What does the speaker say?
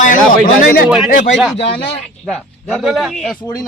એનો વાપરો નહીં ને. એ ભાઈ, તું જા ને. જા. જા લે. એ છોડી.